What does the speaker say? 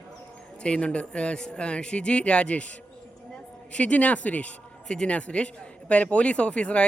ചെയ്യുന്നുണ്ട്. ഷിജി രാജേഷ്, ഷിജിന സുരേഷ് ഇപ്പോൾ പോലീസ് ഓഫീസറായി.